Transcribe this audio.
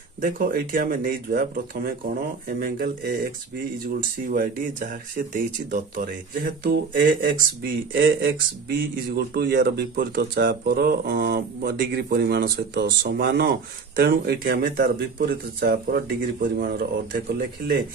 ଦେଖ, ଏଇଠି ଆମେ ନେଇଯିବା ପ୍ରଥମେ କଣ, M angle AXB is equal CYD, ଯାହା ସେ ଦେଇଛି ଦତ୍ତରେ। ଯେହେତୁ AXB is equal to ୟାର ବିପରୀତ ଚାପର ଡିଗ୍ରୀ ପରିମାଣ ସହିତ ସମାନ, ତେଣୁ ଏଇଠି ଆମେ ତାର ବିପରୀତ ଚାପର ଡିଗ୍ରୀ ପରିମାଣର ଅର୍ଦ୍ଧେକ ଲେଖିଲେ।